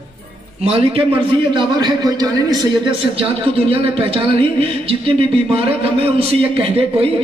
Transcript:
मालिक मर्जी ये दावर है कोई जाने नहीं, सैयद सज्जाद को दुनिया ने पहचाना नहीं। जितने भी बीमार है गम है उनसे ये कह दे कोई।